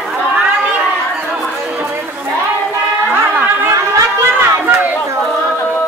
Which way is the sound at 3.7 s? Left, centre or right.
Right.